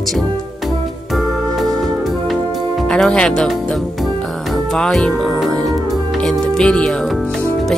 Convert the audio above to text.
I don't have the volume on in the video, but